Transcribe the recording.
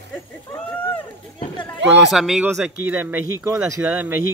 Con los amigos de aquí de México, la Ciudad de México.